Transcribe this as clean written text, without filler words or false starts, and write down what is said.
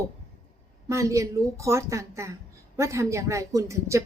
มาเรียนรู้คอร์สต่างๆ ว่าทำอย่างไรคุณถึงจะ